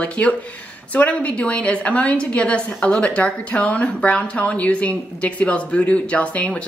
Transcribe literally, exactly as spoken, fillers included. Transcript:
Cute. So what I'm gonna be doing is I'm going to give this a little bit darker tone, brown tone, using Dixie Belle's Voodoo Gel Stain, which